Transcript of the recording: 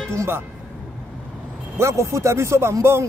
Tumba, boya kofuta biso bambongo.